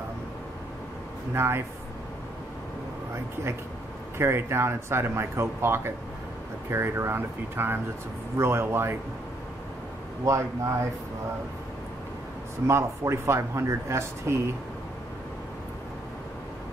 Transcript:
Knife. I carry it down inside of my coat pocket. I've carried it around a few times. It's a really light knife. It's the model 4500 ST.